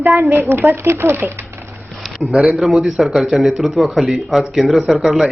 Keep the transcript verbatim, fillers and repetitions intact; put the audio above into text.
दानवे उपस्थित होते. नरेंद्र मोदी सरकारच्या नेतृत्वाखाली आज केंद्र सरकारला.